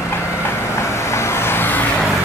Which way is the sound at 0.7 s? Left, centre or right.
Left.